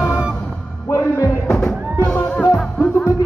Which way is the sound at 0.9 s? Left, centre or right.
Left.